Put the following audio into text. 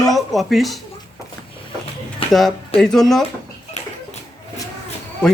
Office, তা এই জন্য। ওই।